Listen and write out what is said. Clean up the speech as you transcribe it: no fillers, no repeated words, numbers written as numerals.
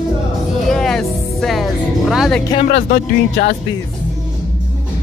Yes, brother, the camera's not doing justice.